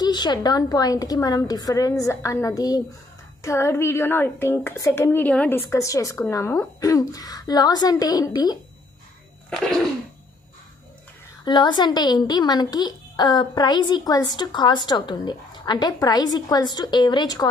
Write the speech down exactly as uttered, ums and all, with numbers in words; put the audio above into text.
Shut down పాయింట్కి మనం difference అన్నది third వీడియోనో I think second వీడియోనో discuss చేసుకున్నాము. లాస్ అంటే ఏంటి? లాస్ అంటే ఏంటి? మనకి price equals to cost అవుతుంది. అంటే price equals to average cost.